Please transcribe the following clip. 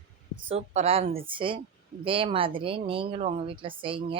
சூப்பராக இருந்துச்சு. இதே மாதிரி நீங்களும் உங்கள் வீட்டில் செய்யுங்க.